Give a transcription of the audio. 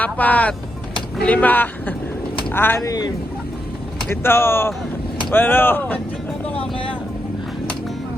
Apat, lima, anim, pito, walo. Mamaya.